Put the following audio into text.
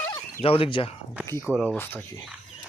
যা ওদিক যা, কি করে অবস্থা কি।